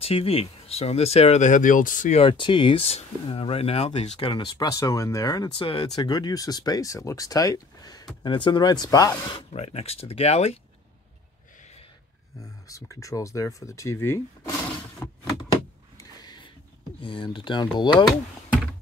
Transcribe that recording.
TV. So in this era, they had the old CRTs. Right now, he's got an espresso in there, and it's a good use of space. It looks tight, and it's in the right spot, right next to the galley. Some controls there for the TV. And down below,